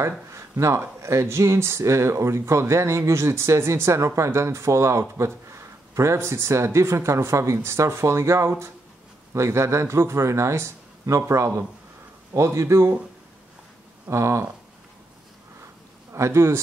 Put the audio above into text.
Now, jeans, or you call denim, usually it says inside, no problem, it doesn't fall out. But perhaps it's a different kind of fabric, it starts falling out like that, doesn't look very nice, no problem. All you do, I do the